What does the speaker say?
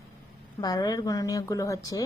12 এর গুণনীয়কগুলো হচ্ছে।